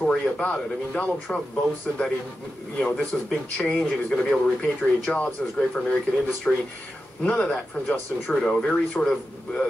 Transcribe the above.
About it. I mean, Donald Trump boasted that he, this was big change and he's going to be able to repatriate jobs and it was great for American industry. None of that from Justin Trudeau. Very sort of